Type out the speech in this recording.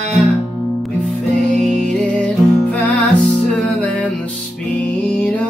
We faded faster than the speed.